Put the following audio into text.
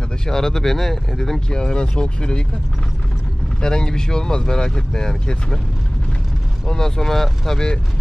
Arkadaşı aradı beni. Dedim ki ya hemen soğuk suyla yıka. Herhangi bir şey olmaz, merak etme yani, kesme. Ondan sonra tabii.